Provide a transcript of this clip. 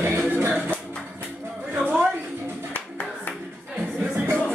Here we go, boy.